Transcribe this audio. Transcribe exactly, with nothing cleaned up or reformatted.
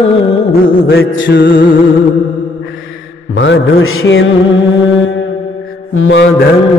പങ്കുവച്ചു. മനുഷ്യൻ മതം.